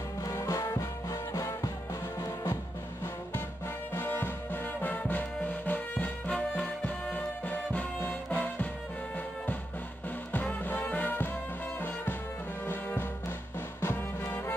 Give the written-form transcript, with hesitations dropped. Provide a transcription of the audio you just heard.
(no speech)